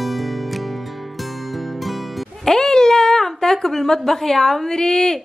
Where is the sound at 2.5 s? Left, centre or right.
Centre.